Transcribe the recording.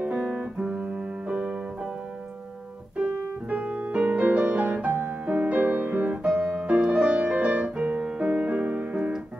(no speech)